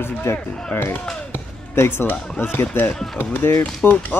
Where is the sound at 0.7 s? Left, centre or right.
Left.